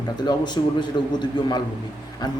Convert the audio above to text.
তাহলে অবশ্যই বলবে সেটা উপদ্বীপীয় মালভূমি। আর